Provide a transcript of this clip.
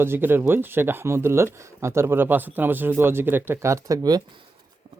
জিকিরের বই শেখ আহমদুল্লাহর। আর তারপরে পাঁচ ওয়াক্ত নামাজের দোয়া জিকির একটা কার্ড থাকবে।